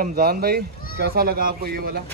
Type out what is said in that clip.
रमज़ान भाई कैसा लगा आपको ये वाला?